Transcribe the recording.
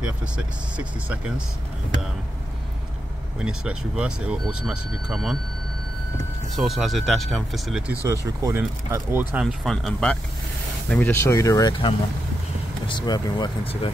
After 60 seconds, and when he selects reverse, it will automatically come on. This also has a dash cam facility, so it's recording at all times, front and back. Let me just show you the rear camera. This is where I've been working today.